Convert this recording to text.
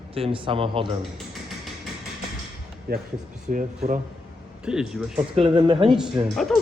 Tym samochodem. Jak się spisuje fura? Ty jeździłeś. Pod względem mechanicznym. Ale to.